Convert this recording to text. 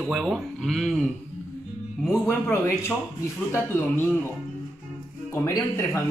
Huevo. Muy buen provecho. Disfruta tu domingo. Comer entre familia.